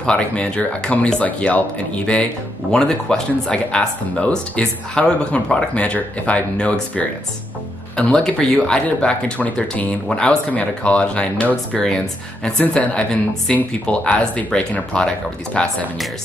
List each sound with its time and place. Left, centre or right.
0.0 s speech: centre
2.7 s speech: centre
11.7 s speech: centre